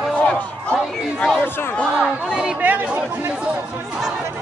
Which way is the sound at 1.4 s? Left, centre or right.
Left.